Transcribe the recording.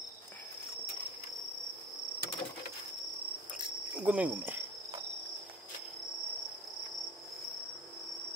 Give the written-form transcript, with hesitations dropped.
ごめんごめん。